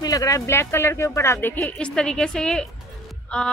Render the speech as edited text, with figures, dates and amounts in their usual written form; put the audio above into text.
लग रहा है। ब्लैक कलर के ऊपर आप देखिए इस तरीके से ये।